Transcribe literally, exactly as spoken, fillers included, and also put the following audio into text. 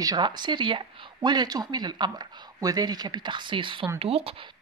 إجراء سريع ولا تهمل الأمر، وذلك بتخصيص صندوق.